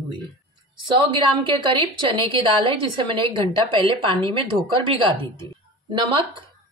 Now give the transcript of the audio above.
हुई। 100 ग्राम के करीब चने की दाल है जिसे मैंने 1 घंटा पहले पानी में धोकर भिगा दी थी। नमक।